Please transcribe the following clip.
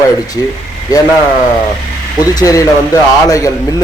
ஆயிடுச்சு. ஏன்னா புதுச்சேரியில் வந்து ஆலைகள் மில்லு.